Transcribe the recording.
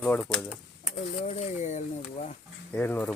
Load போகுது? Load 700 ரூபா. 700.